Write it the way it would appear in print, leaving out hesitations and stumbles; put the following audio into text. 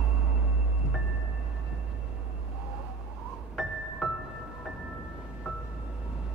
(no speech)